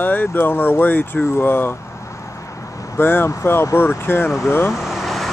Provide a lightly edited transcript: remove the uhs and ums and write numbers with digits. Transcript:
On our way to Banff, Alberta, Canada.